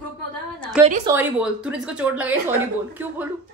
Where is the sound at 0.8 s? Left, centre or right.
Centre.